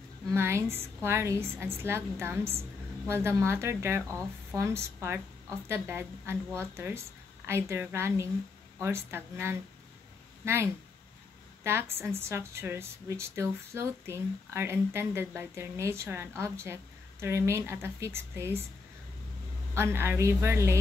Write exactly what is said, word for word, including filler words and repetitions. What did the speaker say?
Mines, quarries, and slag dams, while the matter thereof forms part of the bed and waters, either running or stagnant. nine. Docks and structures which, though floating, are intended by their nature and object to remain at a fixed place on a river, lake,